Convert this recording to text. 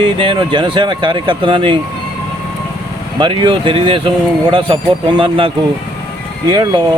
నేను జనసేన కార్యకర్తనని మరియు తెలుగుదేశం కూడా సపోర్ట్ ఉందని నాకు వీళ్ళు.